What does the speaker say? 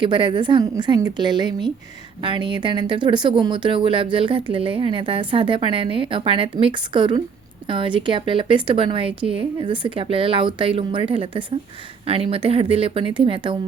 की बऱ्याचदा सांगितलेलं आहे मी. आणि त्यानंतर थोडंसं गोमूत्र गुलाबजल घातलेलं आहे आणि आता साध्या पाण्यात मिक्स करून जे की आपल्याला पेस्ट बनवायची आहे, जसं की आपल्याला लावता येईल उंबरठ्याला तसं. आणि मग ते हळदीलेपण इथे मी आता.